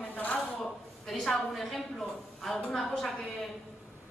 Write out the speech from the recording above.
Comentar algo? ¿Tenéis algún ejemplo? ¿Alguna cosa que...?